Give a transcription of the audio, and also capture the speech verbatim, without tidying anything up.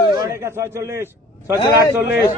ছয় টাকা ছয়চল্লিশ, ছয়চল্লিশ, আটচল্লিশ।